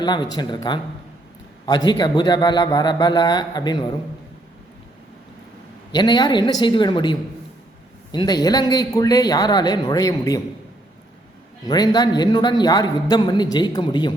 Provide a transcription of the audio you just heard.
எல்லாம் வச்சுட்டு இருக்கான். அதிக புஜபல வரபல அப்படின்னு வரும். என்னை யார் என்ன செய்துவிட முடியும்? இந்த இலங்கைக்குள்ளே யாராலே நுழைய முடியும்? நுழைந்தான் என்னுடன் யார் யுத்தம் பண்ணி ஜெயிக்க முடியும்?